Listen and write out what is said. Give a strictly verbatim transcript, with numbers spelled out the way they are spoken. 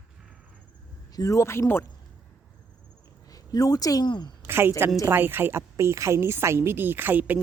รวบให้หมด รู้จริง ใครจันไร ใครอัปปี ใครนิสัยไม่ดี ใครเป็น